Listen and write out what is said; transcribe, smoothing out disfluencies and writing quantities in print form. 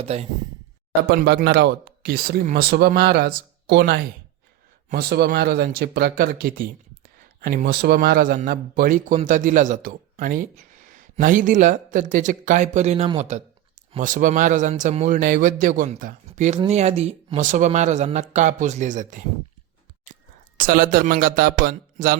आहे. आपण बघणार आहोत की श्री म्हसोबा महाराज कोण आहे, म्हसोबा महाराजांचे प्रकार किती आणि म्हसोबा महाराजांना बळी कोणता दिला जातो आणि नाही दिला तर त्याचे काय परिणाम होतात, म्हसोबा महाराजांचा मूळ नैवेद्य कोणता, पेरणीआधी म्हसोबा महाराजांना का पूजले जाते. चला तर मग आता आपण जाणून.